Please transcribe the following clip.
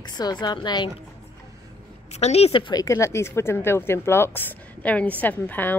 Jigsaws, aren't they? And these are pretty good, like these wooden building blocks. They're only £7.